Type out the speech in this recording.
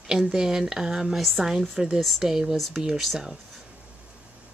And then my sign for this day was be yourself.